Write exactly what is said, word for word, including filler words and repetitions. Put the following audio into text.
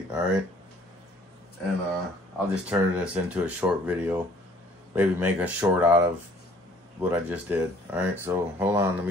All right. And uh, I'll just turn this into a short video. Maybe make a short out of what I just did. All right, so hold on. Let me.